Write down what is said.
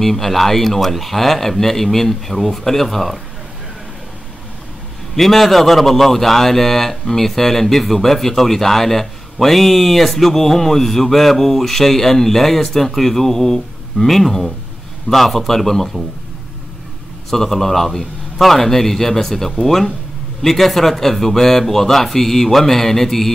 العين والحاء أبنائي من حروف الإظهار. لماذا ضرب الله تعالى مثالا بالذباب في قوله تعالى: وإن يسلبهم الذباب شيئا لا يستنقذوه منه، ضعف الطالب والمطلوب. صدق الله العظيم. طبعا أبناء الإجابة ستكون لكثرة الذباب وضعفه ومهانته.